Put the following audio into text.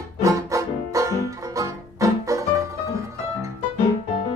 (no speech)